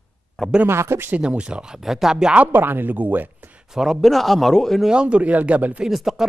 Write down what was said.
ربنا ما عاقبش سيدنا موسى، ده بيعبر عن اللي جواه. فربنا امره انه ينظر إلى الجبل فان استقر.